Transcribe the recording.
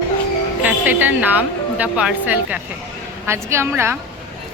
ক্যাফেটার নাম the parcel cafe. আজকে আমরা